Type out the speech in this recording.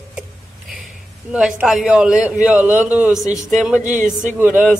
Nós está violando o sistema de segurança.